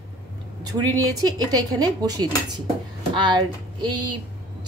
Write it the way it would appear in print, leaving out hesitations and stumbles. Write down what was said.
ঝুড়ি নিয়েছি, এটা এখানে বসিয়ে দিচ্ছি। আর এই